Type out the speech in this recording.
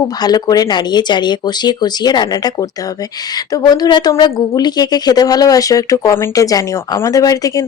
ভালো করে নাড়িয়ে চাড়িয়ে কষিয়ে কষিয়ে রান্নাটা করতে হবে। তো বন্ধুরা, তোমরা গুগুলি কে কে খেতে ভালোবাসো একটু কমেন্টে জানিও। আমাদের বাড়িতে কিন্তু।